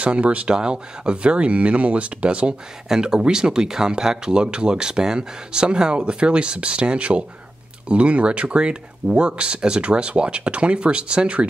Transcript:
Sunburst dial, a very minimalist bezel, and a reasonably compact lug-to-lug span, somehow the fairly substantial Luneretrograde works as a dress watch, a 21st century